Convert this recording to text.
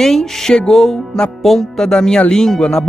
Nem chegou na ponta da minha língua, na